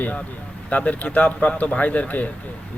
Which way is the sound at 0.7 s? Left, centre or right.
Left.